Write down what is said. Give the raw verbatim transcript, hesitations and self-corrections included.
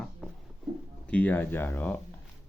Key ကကြတော့။